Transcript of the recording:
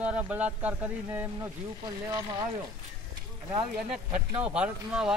દ્વારા બલાત્કાર કરીને એમનો જીવ પણ લેવામાં આવ્યો અને આવી અનેક ઘટનાઓ ભારતમાં.